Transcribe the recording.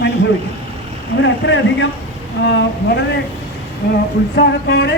അനുഭവിക്കും. അവരത്രയധികം വളരെ ഉത്സാഹത്തോടെ.